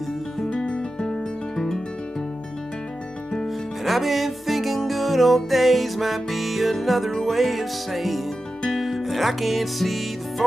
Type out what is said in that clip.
And I've been thinking good old days might be another way of saying that I can't see the